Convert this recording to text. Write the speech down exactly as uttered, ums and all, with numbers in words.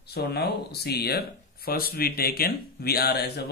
So now see here, first we taken V R as our